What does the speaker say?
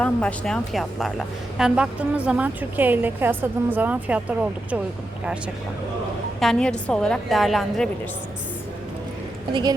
Başlayan fiyatlarla. Yani baktığımız zaman, Türkiye ile kıyasladığımız zaman fiyatlar oldukça uygun gerçekten. Yani yarısı olarak değerlendirebilirsiniz. Hadi gelin.